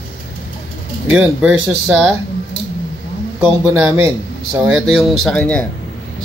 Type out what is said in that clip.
Yun, versus sa combo namin. So, ito yung sa kanya.